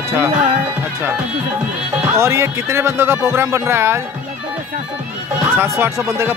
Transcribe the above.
अच्छा। और ये कितने बंदों का प्रोग्राम बन रहा है आज? 700-800 बंदे का।